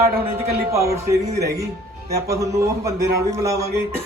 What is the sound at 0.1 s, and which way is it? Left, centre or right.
Speech, right.